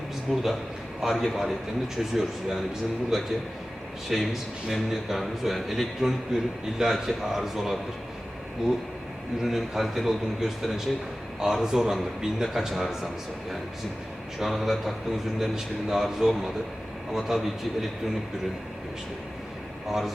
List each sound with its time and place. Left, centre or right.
0.3 s a man's voice: centre
9.4 s a man's voice: centre
14.3 s a man's voice: centre